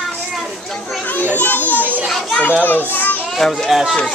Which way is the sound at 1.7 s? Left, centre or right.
Right.